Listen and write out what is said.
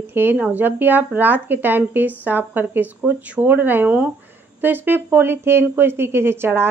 और जब भी आप रात के टाइम पे साफ करके इसको छोड़ रहे हो तो इस पर पॉलीथीन को इस तरीके से चढ़ा।